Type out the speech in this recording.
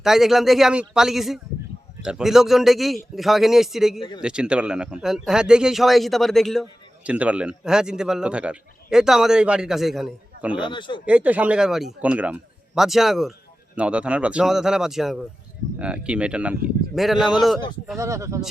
তাই দেখলাম, দেখি আমি পালিয়ে গেছি। তারপর? দিয়ে লোকজন ডেকি সবাইকে নিয়ে এসেছি, দেখি। যে চিনতে পারলেন এখন? হ্যাঁ, দেখি সবাই এসে তারপরে দেখলো। চিনতে পারলেন? হ্যাঁ, চিনতে পারলাম। কোথাকার? এই তো আমাদের এই বাড়ির কাছে এখানে। কোন গ্রাম? এই তো সামনেকার বাড়ি। কোন গ্রাম? বাদশানগর। নওদা থানার বাদশা। নওদা থানা, বাদশানগর। কি মেয়েটার নাম কি? মেয়েটার নাম হলো।